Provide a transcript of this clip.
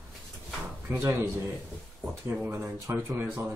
자, 굉장히 이제 어떻게 보면은 저희 쪽에서는.